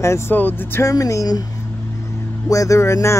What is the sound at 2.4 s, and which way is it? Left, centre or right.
Speech, left.